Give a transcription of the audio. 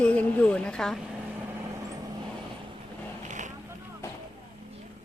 ยังอยู่นะคะ